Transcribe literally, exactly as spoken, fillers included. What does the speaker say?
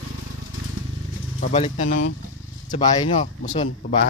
Pabalik na ng sa bahay nyo, Muson, pabahay.